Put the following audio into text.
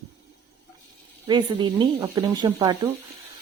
వేసి దీన్ని ఒక నిమిషం పాటు